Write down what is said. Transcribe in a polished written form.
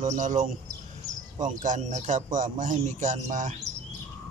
รณรงค์ ป้องกันนะครับว่าไม่ให้มีการมา